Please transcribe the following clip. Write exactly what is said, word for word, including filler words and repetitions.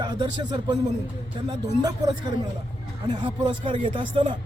आदर्श सरपंच म्हणून त्यांना दोनदा पुरस्कार मिळाला आणि हा पुरस्कार घेत असताना.